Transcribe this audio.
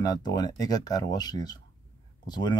Na tona eka nkarhi wa sweswi kusuka.